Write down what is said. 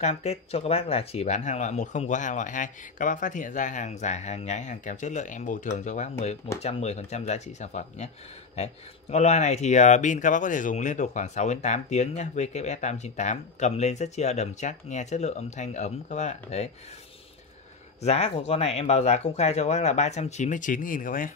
Cam kết cho các bác là chỉ bán hàng loại 1, không có hàng loại 2. Các bác phát hiện ra hàng giả, hàng nhái, hàng kém chất lượng, em bồi thường cho các bác 110% giá trị sản phẩm nhé. Đấy. Con loa này thì pin các bác có thể dùng liên tục khoảng 6 đến 8 tiếng nhé. WS898 cầm lên rất chia đầm chắc, nghe chất lượng âm thanh ấm các bác ạ. Đấy. Giá của con này em báo giá công khai cho các bác là 399.000 các bác nhé.